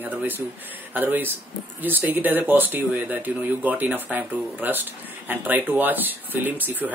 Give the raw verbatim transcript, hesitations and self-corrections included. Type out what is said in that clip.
Otherwise, you otherwise just take it as a positive way that you know you got enough time to rest and try to watch films if you.